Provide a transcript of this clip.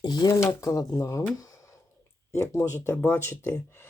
Є накладна. Як можете бачити,